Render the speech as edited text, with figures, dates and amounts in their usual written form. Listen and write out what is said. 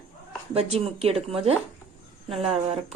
பஜ்ஜி முக்கி எடுக்கும்போது நல்லா இருக்கும்.